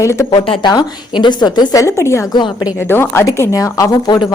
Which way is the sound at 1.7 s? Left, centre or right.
Left.